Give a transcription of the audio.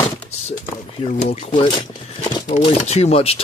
Sit over here real quick. Don't waste too much